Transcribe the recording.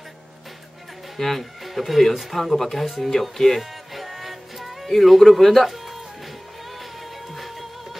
그냥 옆에서 연습하는 것밖에 할 수 있는 게 없기에 이 로그를 보낸다!